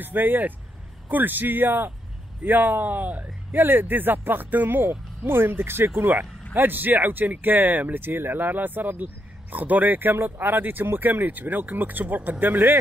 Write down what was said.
المستشفيات، كلشي يا les des appartements. المهم داكشي يكون واعر. هاد الجهة عاوتاني كاملة تاهي على راسها الخضوريه كاملة، الأراضي تما كاملين تبناو كما كتشوفوا القدام لهيه.